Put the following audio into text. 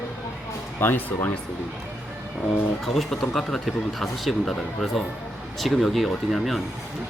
망했어, 망했어, 우리. 가고 싶었던 카페가 대부분 5시에 문 닫아요. 그래서 지금 여기 어디냐면.